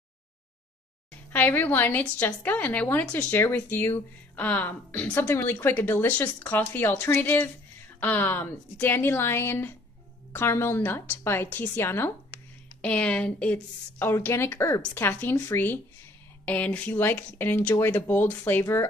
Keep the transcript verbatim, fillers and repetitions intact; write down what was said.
Hi everyone, it's Jessica, and I wanted to share with you um, something really quick, a delicious coffee alternative, um, Dandelion Caramel Nut by Tisano, and it's organic herbs, caffeine free. And if you like and enjoy the bold flavor